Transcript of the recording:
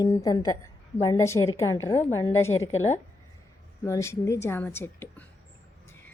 ఇంతంత బండ చెరిక అంటారు. బండ చెరికలో మొలిసింది జామ చెట్టు.